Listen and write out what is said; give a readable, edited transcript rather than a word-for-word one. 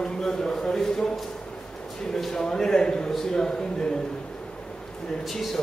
Acostumbrado a trabajar esto, que es nuestra manera de introducir a la gente en el hechizo.